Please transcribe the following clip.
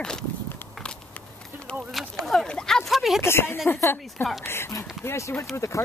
Hit it over this one here. Oh, I'll probably hit the sign then hit somebody's car. Yeah, she went through the car.